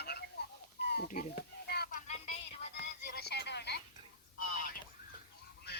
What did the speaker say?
കൂട്ടിയിട്. 12:20 0 shadow ആണ്.